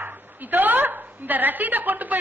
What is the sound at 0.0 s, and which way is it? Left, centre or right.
A woman's voice, right.